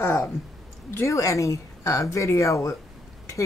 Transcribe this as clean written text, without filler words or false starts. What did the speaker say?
do any video.